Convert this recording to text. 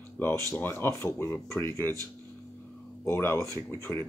Last night. I thought we were pretty good, although I think we could have